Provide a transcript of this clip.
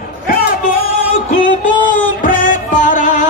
Caboclo bom preparado.